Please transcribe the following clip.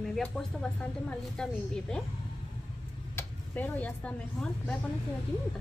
Me había puesto bastante malita mi bebé, pero ya está mejor. Voy a ponerse de aquí.